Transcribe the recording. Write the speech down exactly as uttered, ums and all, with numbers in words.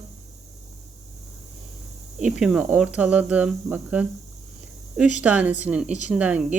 İpimi ortaladım. Bakın üç tanesinin içinden